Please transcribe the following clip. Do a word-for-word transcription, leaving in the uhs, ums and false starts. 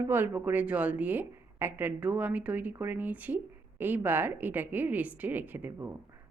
অল্প অল্প করে জল দিয়ে একটা ডো আমি তৈরি করে নিয়েছি। এইবার এটাকে রেস্টে রেখে দেব।